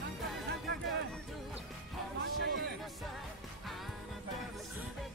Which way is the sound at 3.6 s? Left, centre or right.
Centre.